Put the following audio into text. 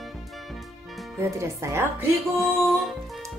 보여드렸어요. 그리고